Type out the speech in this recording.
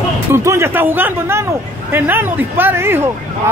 Tuntún ya está jugando, enano. Enano, dispare, hijo.